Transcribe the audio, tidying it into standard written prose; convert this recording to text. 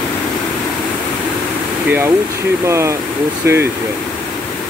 Que a última, ou seja,